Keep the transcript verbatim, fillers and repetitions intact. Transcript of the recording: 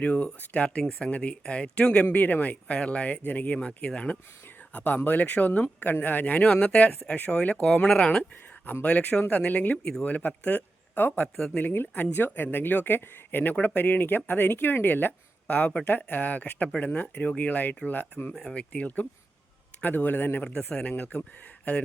ഒരു സ്റ്റാർട്ടിങ് സംഗതി ഏറ്റവും ഗംഭീരമായി വൈറലായ ജനകീയമാക്കിയതാണ്. അപ്പോൾ അമ്പത് ലക്ഷമൊന്നും കൺ ഞാനും അന്നത്തെ ഷോയിലെ കോമണറാണ്. അമ്പത് ലക്ഷമൊന്നും തന്നില്ലെങ്കിലും ഇതുപോലെ പത്ത് ഓ പത്ത് തന്നില്ലെങ്കിൽ അഞ്ചോ എന്തെങ്കിലുമൊക്കെ എന്നെ കൂടെ പരിഗണിക്കാം. അതെനിക്ക് വേണ്ടിയല്ല, പാവപ്പെട്ട കഷ്ടപ്പെടുന്ന രോഗികളായിട്ടുള്ള വ്യക്തികൾക്കും അതുപോലെ തന്നെ വൃദ്ധസദനങ്ങൾക്കും അത്.